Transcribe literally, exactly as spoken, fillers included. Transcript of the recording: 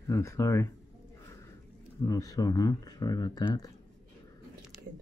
Oh, sorry. A little sore, huh? Sorry about that. Good.